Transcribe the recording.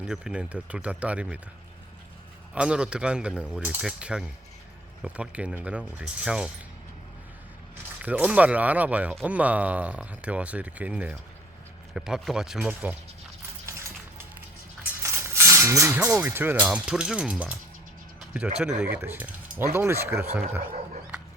옆에 있는 둘 다 딸입니다. 안으로 들어간 거는 우리 백향이, 그 밖에 있는 거는 우리 향옥이. 그래서 엄마를 안아봐요. 엄마한테 와서 이렇게 있네요. 밥도 같이 먹고. 우리 향옥이 저거는 안 풀어주면 막, 그죠? 전에도 얘기했듯이 온 동네 시끄럽습니다.